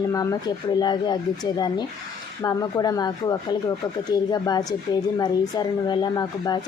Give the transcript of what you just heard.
మా అమ్మకి ఎప్పుడు ఇలాగే అగ్గిచ్చేదాన్ని. మా అమ్మ కూడా మాకు ఒకరికి ఒక్కొక్క తీరుగా బాగా చెప్పేది. మరి ఈసారి నువ్వు ఎలా మాకు బాగా.